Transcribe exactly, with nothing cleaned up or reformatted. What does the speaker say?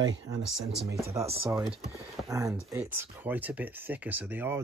And a centimetre that side, and it's quite a bit thicker, so they are